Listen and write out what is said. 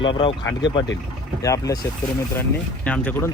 गुलाबराव खांडके पाटील या आपल्या शेतकरी मित्रांनी आमच्याकडून.